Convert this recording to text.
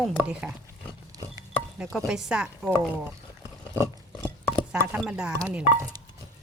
งพุ่นเด้ค่ะ แล้วก็ไปสระออก สระธรรมดาเฮานี่แหละค่ะ